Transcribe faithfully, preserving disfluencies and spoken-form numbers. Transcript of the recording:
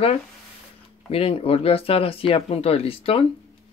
Miren, volvió a estar así a punto de listón.